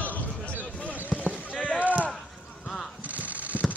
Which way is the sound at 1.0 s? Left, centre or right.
Left.